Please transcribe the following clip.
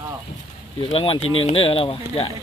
ถืกรางวัลที่ 1 เด้อแล้ววะ ยาย